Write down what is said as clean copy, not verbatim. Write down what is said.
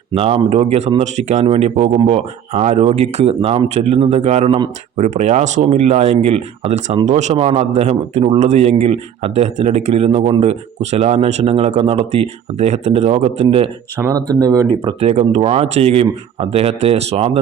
നാം രോഗിയെ സന്ദർശിക്കാൻ വേണ്ടി പോകുമ്പോൾ ആ രോഗിക്ക് നാം ചെല്ലുന്നത് കാരണം ഒരു പ്രയാസവുമില്ല എങ്കിൽ, അതിൽ സന്തോഷമാണ് അദ്ദേഹത്തിനുള്ളത് എങ്കിൽ, അദ്ദേഹത്തിന്റെ അടുക്കൽ ഇരുന്നു കൊണ്ട് കുശലാന്വേഷണങ്ങളൊക്കെ നടത്തി അദ്ദേഹത്തിന്റെ രോഗത്തിന്റെ ശമനത്തിന് വേണ്ടി പ്രത്യേകം ദുആ ചെയ്യുകയും അദ്ദേഹത്തെ.